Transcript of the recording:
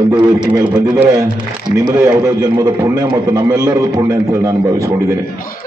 ಒಂದೇ ವೇದಿಕೆ ಮೇಲೆ ಬಂದಿದ್ದಾರೆ. ನಿಮ್ಮದೇ ಯಾವುದೋ ಜನ್ಮದ ಪುಣ್ಯ ಮತ್ತು ನಮ್ಮೆಲ್ಲರದು ಪುಣ್ಯ ಅಂತ ಹೇಳಿ ನಾನು ಭಾವಿಸ್ಕೊಂಡಿದ್ದೇನೆ.